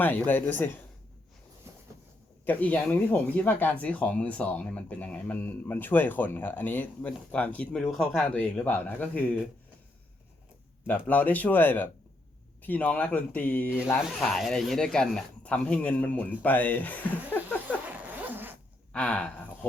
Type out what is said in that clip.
ม่อยู่เลยดูสิ กับอีกอย่างหนึ่งที่ผมคิดว่าการซื้อของมือสองเนี่ยมันเป็นยังไง มันช่วยคนครับ อันนี้เป็นความคิดไม่รู้เข้าข้างตัวเองหรือเปล่านะ ก็คือ แบบเราได้ช่วยแบบ พี่น้องนักดนตรีร้านขายอะไรอย่างเงี้ยด้วยกันน่ะทำให้เงินมันหมุนไป